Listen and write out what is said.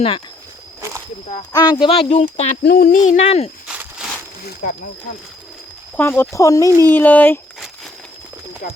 น่ะ กินตา อ้างแต่ว่ายุงกัดนู่นนี่นั่น ยุงกัดนะทุกท่าน ความอดทนไม่มีเลย ยุงกัด